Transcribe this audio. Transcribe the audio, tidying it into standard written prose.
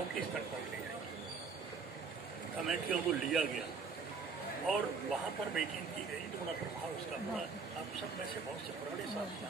स्तर पर ले जाएंगे। कमेटियों को लिया गया और वहाँ पर मीटिंग की गई तो बड़ा प्रभाव उसका पड़ा। आप सब में से बहुत से पुराने साथी।